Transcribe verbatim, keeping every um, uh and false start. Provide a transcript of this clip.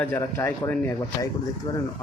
যারা ট্রাই করেননি একবার ট্রাই করে দেখতে পারেন।